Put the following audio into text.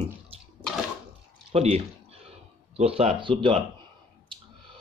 พอดี รสชาติสุดยอด